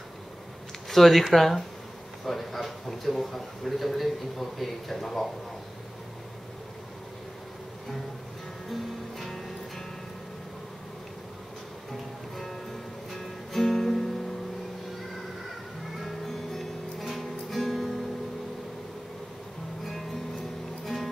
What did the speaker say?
สวัสดีครับ สวัสดีครับ ผมชื่อบุ๊คครับ วันนี้จะมาเล่น intro เพลงฉันมาบอกเล่า